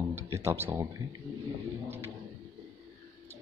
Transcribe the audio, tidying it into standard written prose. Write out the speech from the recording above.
Est absorbée.